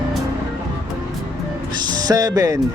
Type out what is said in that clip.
7.